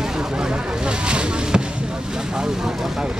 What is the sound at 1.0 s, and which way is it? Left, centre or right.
Speech, right.